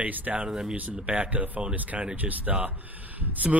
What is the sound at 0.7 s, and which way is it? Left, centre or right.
Speech, right.